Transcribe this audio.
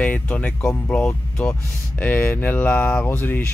Nel complotto, nella, come si dice?